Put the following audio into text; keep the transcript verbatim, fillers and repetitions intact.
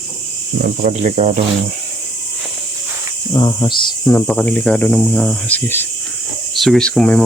Napakadelikado ng ahas. Napakadelikado ng mga ahas, guys. So guys, kung may